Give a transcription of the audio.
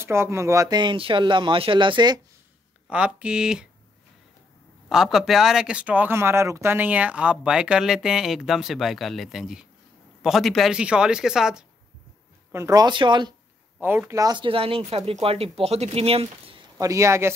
Stock मंगवाते हैं इंशाल्लाह माशाल्लाह से। आपका प्यार है कि स्टॉक हमारा रुकता नहीं है, आप बाय कर लेते हैं, एकदम से बाय कर लेते हैं जी। बहुत ही प्यारी सी शॉल इसके साथ, contrast shawl, out class designing, fabric quality बहुत ही प्रीमियम। और ये आ गया।